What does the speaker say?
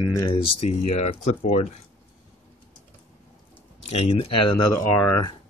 Is the clipboard, and you add another R.